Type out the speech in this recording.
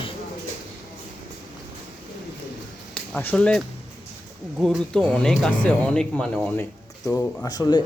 আসলে গরু তো অনেক আছে, অনেক মানে অনেক। তো আসলে।